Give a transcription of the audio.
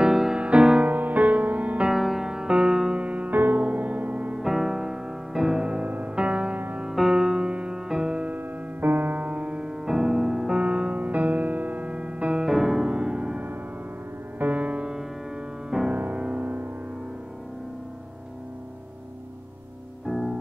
(no speech)